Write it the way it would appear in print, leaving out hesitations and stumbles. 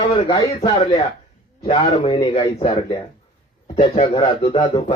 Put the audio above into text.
गाई चारल्या, 4 महिने गाई चारल्या. त्याच्या घरात दुधाधुपा.